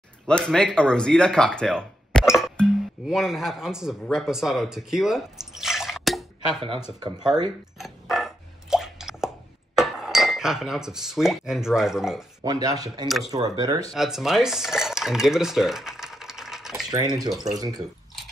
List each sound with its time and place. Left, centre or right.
0.3 s speech: centre
7.8 s a sound: centre
9.8 s speech: centre
12.4 s speech: centre
13.9 s cutlery: centre
16.9 s speech: centre